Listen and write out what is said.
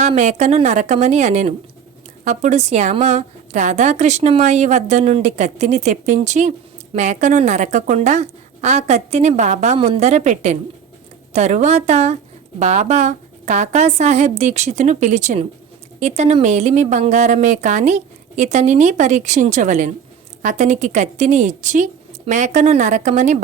ఆ మేకను నరకమని అనెను. అప్పుడు శ్యామ రాధాకృష్ణమాయి వద్ద నుండి కత్తిని తెప్పించి మేకను నరకకుండా ఆ కత్తిని బాబా ముందర పెట్టెను. తరువాత బాబా కాకాసాహెబ్ దీక్షితును పిలిచెను. ఇతను మేలిమి బంగారమే కాని ఇతనిని పరీక్షించవలెను. అతనికి కత్తిని ఇచ్చి మేకను నరకమని.